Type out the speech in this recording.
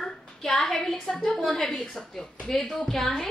क्या है भी लिख सकते हो, कौन है भी लिख सकते हो। वे दो क्या है?